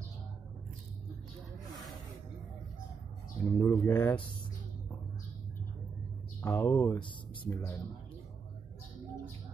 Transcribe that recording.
Minum dulu guys. Aus. Bismillahirrahmanirrahim.